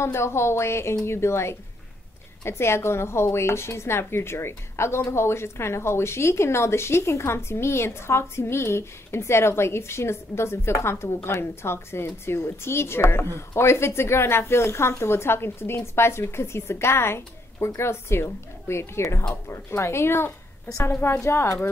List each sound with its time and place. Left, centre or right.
0.0 s a woman's voice: left